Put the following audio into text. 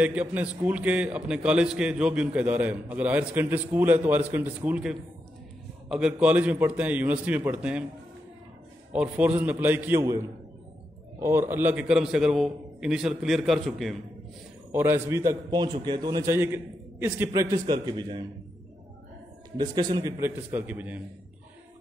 कि अपने स्कूल के, अपने कॉलेज के, जो भी उनका इदारा है, अगर higher secondary school है तो higher secondary school के, अगर कॉलेज में पढ़ते हैं, यूनिवर्सिटी में पढ़ते हैं और फोर्सेस में अप्लाई किए हुए और अल्लाह के करम से अगर वो इनिशियल क्लियर कर चुके हैं और एसबी तक पहुंच चुके हैं, तो उन्हें चाहिए कि इसकी प्रैक्टिस करके भी जाएं, डिस्कशन की प्रैक्टिस करके भी जाएं।